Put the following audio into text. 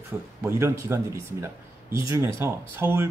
뭐 이런 기관들이 있습니다. 이 중에서 서울.